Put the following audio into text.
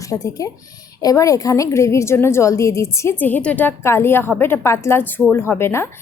মশলা থেকে। এবার এখানে গ্রেভির জন্য জল দিয়ে দিচ্ছি। যেহেতু এটা কালিয়া হবে, এটা পাতলা ঝোল হবে না।